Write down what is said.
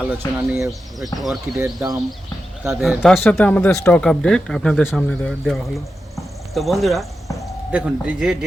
আলোচনা নিয়ে, একটু অর্কিডের দাম তাদের, তার সাথে আমাদের স্টক আপডেট আপনাদের সামনে দেওয়া হলো। তো বন্ধুরা দেখুন, যে।